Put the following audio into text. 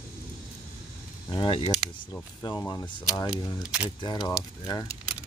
All right, you got this little film on the side. You want to take that off there.